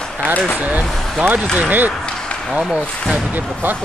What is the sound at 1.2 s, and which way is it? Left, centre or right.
Speech, right.